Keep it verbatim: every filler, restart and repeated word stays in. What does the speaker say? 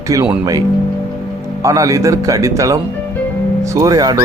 முற்றிலும் உண்மை. ஆனால் இதற்கு அடித்தளம் சூறையாடுவ.